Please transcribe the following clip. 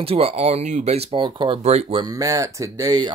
To an all-new baseball card break with Matt today.